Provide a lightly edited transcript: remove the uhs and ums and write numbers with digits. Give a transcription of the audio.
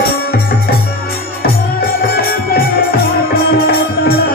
(no speech)